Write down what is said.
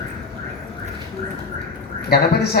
Ganapati.